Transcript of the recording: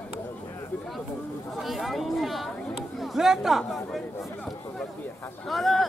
Leta.